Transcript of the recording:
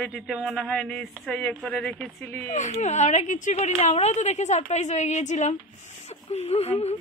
এটিতে মনে হয় নিশ্চয়ই এ করে রেখেছিলি। আমরা কিচ্ছু করিনি, আমরাও তো দেখে সারপ্রাইজ হয়ে গিয়েছিলাম।